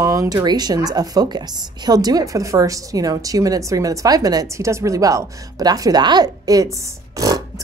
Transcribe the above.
Long durations of focus. He'll do it for the first, 2 minutes, 3 minutes, 5 minutes. He does really well. But after that, it's